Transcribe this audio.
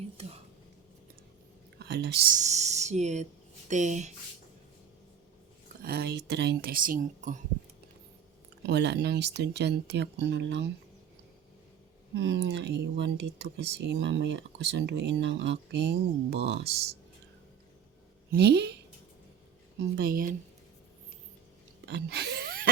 Ito. Alas 7:35. Wala nang estudyante, ako na lang. Naiwan dito kasi mamaya ako sunduin ng aking boss. Ni? Ano ba yan? Ano?